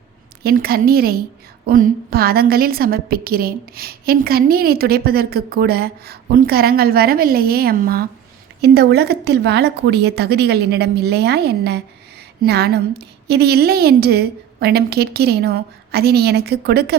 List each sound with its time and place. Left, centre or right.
0.4 s a woman's voice: right